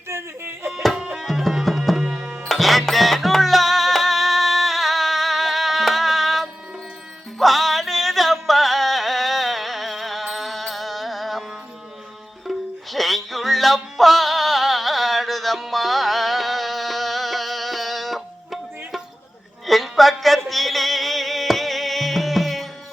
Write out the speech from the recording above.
எந்த பாடுதம்மா, செய்யுள்ள பாடுதம்மா. என் பக்கத்திலே.